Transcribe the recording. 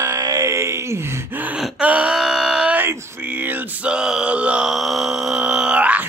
I feel so alone.